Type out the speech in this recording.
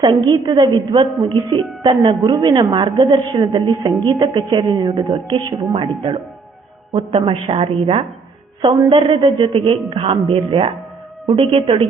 ಸಂಗೀತದ ವಿದ್ವತ್ ಮುಗಿಸಿ ತನ್ನ ಗುರುವಿನ ಮಾರ್ಗದರ್ಶನದಲ್ಲಿ ಸಂಗೀತ ಕಚೇರಿ ನೀಡುವುದಕ್ಕೆ ಶುರು ಮಾಡಿದ್ದಳು. ಉತ್ತಮ ಶಾರೀರ, ಸೌಂದರ್ಯದ ಜೊತೆಗೆ ಗಾಂಭೀರ್ಯ, ಉಡುಗೆ ತೊಡುಗೆ.